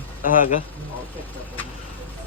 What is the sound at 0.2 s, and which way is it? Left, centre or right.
Speech, left.